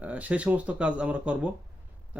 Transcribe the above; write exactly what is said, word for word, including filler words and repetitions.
সেই সমস্ত কাজ আমরা করব।